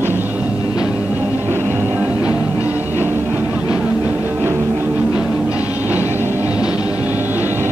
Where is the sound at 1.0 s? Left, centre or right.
Right.